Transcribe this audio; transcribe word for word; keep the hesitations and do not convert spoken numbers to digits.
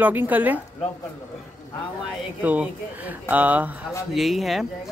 Blogging कर लें तो आ, यही है।